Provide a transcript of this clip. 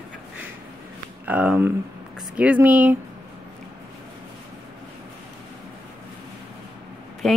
Excuse me.